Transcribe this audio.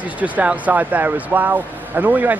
Is just outside there as well, and all you end